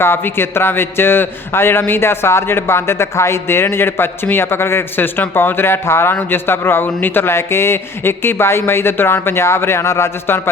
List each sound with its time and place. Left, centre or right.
0.0 s a man's voice: left